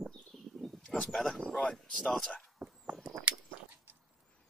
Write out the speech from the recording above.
That's better. Right, starter.